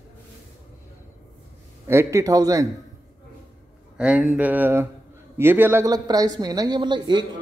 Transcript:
80,000। And ये भी अलग अलग प्राइस में है ना ये, मतलब एक।